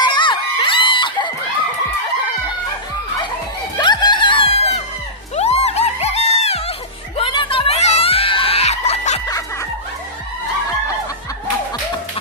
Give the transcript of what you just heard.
Go, go, go! Go na, tama na!